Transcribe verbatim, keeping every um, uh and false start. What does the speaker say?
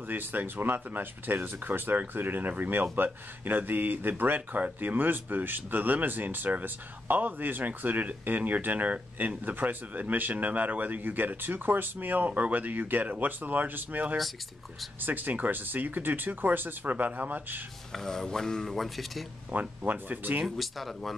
These things, well, not the mashed potatoes, of course, they're included in every meal, but you know, the, the bread cart, the amuse-bouche, the limousine service, all of these are included in your dinner, in the price of admission, no matter whether you get a two-course meal or whether you get, what's the largest meal here? sixteen courses. sixteen courses. So you could do two courses for about how much? Uh, one, one fifty? One, one fifteen? We, we start at one.